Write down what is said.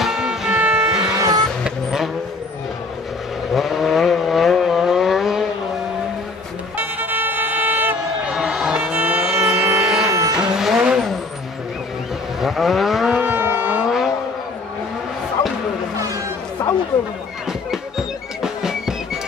Sauber gemacht. Sauber gemacht.